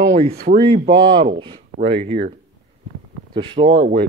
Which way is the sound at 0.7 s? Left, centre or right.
Centre.